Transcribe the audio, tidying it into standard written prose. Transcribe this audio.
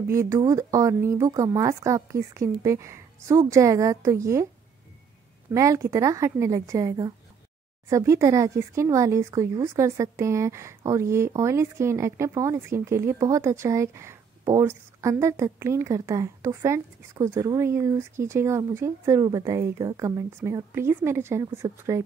ये दूध और नींबू का मास्क आपकी स्किन पे सूख जाएगा तो ये मैल की तरह हटने लग जाएगा। सभी तरह की स्किन वाले इसको यूज़ कर सकते हैं और ये oily skin, acne prone skin के लिए बहुत अच्छा है, पोर्स अंदर तक क्लीन करता है। तो फ्रेंड्स, इसको ज़रूर यूज़ कीजिएगा और मुझे ज़रूर बताइएगा कमेंट्स में, और प्लीज़ मेरे चैनल को सब्सक्राइब।